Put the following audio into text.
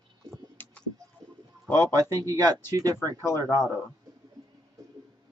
Well, I think you got two different colored auto.